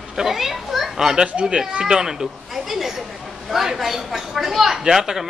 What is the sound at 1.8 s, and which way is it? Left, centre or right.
A man's voice, centre.